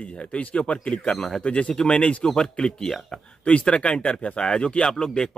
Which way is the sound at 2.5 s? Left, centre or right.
Left.